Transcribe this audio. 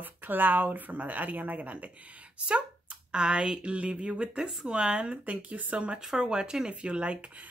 Cloud from Ariana Grande. So I leave you with this one. Thank you so much for watching. If you like